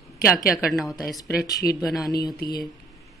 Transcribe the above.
क्या क्या करना होता है, स्प्रेडशीट बनानी होती है।